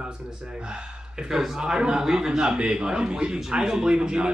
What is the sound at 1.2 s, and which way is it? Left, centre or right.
A man's voice, centre.